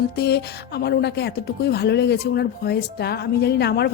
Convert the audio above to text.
শুনতে আমার ওনাকে এতটুকুই ভালো লেগেছে, ওনার ভয়েসটা। আমি জানি না আমার।